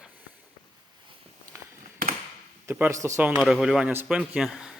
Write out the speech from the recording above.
Тепер стосовно регулювання спинки.